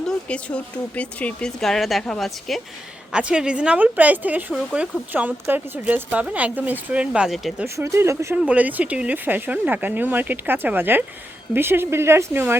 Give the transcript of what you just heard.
কিছু 2 piece 3 piece গাড়া দেখাবো আজকে। আজকে রিজনেবল প্রাইস থেকে শুরু করে খুব চমৎকার কিছু ড্রেস পাবেন একদম স্টুডেন্ট বাজেটে। তো শুরুতেই লোকেশন বলে দিচ্ছি, tulip fashion, Dhaka new market, কাঁচা বাজার, বিশেষ বিল্ডার্স নিউ।